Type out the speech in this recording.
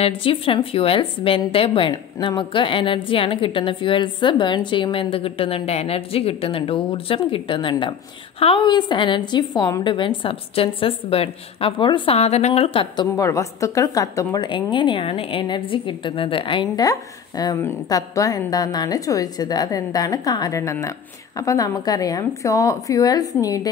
Energy from fuels when they burn. നമുക്ക് എനർജിയാണ് കിട്ടുന്നത്. ഫ്യൂവൽസ് ബേൺ ചെയ്യുമ്പോൾ എന്ത് കിട്ടുന്നുണ്ട്? എനർജി കിട്ടുന്നുണ്ട്, ഊർജം കിട്ടുന്നുണ്ട്. How is energy formed when substances burn? അപ്പോൾ സാധനങ്ങൾ കത്തുമ്പോൾ, വസ്തുക്കൾ കത്തുമ്പോൾ എങ്ങനെയാണ് എനർജി കിട്ടുന്നത്? അതിന്റെ തത്വം എന്താണെന്നാണ് ചോദിച്ചത്. അതെന്താണ് കാരണമെന്ന്. അപ്പോൾ നമുക്കറിയാം, ഫ്യൂവൽസ് നീഡ്.